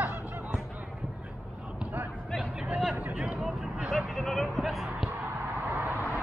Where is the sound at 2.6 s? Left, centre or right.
Centre.